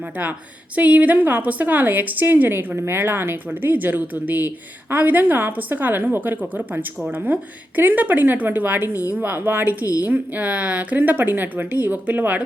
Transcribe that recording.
అనమాట. సో ఈ విధంగా పుస్తకాల ఎక్స్చేంజ్ అనేటువంటి మేళా అనేటువంటిది జరుగుతుంది. ఆ విధంగా పుస్తకాలను ఒకరికొకరు పంచుకోవడము. క్రింద పడినటువంటి వాడికి క్రింద పడినటువంటి ఒక పిల్లవాడు.